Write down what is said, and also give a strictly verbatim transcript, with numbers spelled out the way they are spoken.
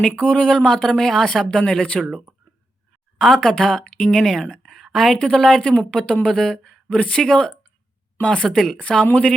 മണിക്കൂറുകൾ മാത്രമേ ആ ശബ്ദം നിലച്ചുള്ളൂ. ആ കഥ ഇങ്ങനെയാണ്. ആയിരത്തി തൊള്ളായിരത്തി മുപ്പത്തൊമ്പത് വൃശ്ചിക മാസത്തിൽ സാമൂതിരി.